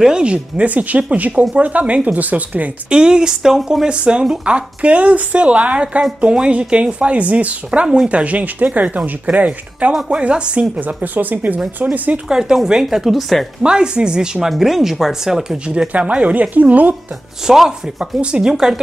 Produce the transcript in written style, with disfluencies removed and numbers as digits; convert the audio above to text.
Grande nesse tipo de comportamento dos seus clientes e estão começando a cancelar cartões de quem faz isso. Para muita gente, ter cartão de crédito é uma coisa simples, a pessoa simplesmente solicita, o cartão vem, tá tudo certo. Mas existe uma grande parcela, que eu diria que é a maioria, que luta, sofre para conseguir um cartão.